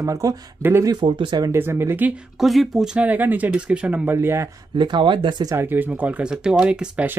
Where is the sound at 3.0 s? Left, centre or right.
Right.